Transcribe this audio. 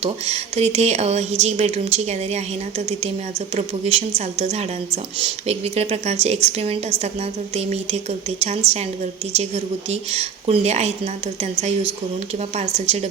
तर इथे ही जी बेडरूमची गॅलरी आहे ना, तर तिथे माझं प्रपोगेशन चालतं झाडांचं. वेगवेगळ्या प्रकारचे एक्सपेरिमेंट असतात ना, तर ते मी इथे करते. छान स्टँडवरती जे घरगुती कुंड्या आहेत ना, तर त्यांचा यूज करून किंवा पार्सलचे डबे.